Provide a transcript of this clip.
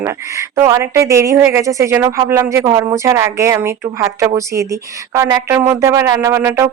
না। তো অনেকটাই দেরি হয়ে গেছে, সেই জন্য ভাবলাম যে ঘর মোছার আগে আমি একটু ভাতটা বসিয়ে দিই, কারণ একটার মধ্যে আবার রান্না বান্নাটাও।